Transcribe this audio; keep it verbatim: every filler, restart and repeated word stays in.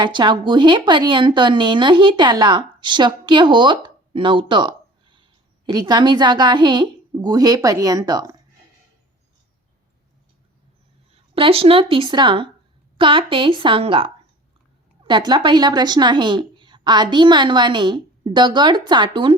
त्याच्या गुहेपर्यंत नेणंही त्याला शक्य होत नव्हतं. रिकामी जागा आहे गुहेपर्यंत. प्रश्न तिसरा, का ते सांगा. त्यातला पहिला प्रश्न आहे, आदिमानवाने दगड चाटून.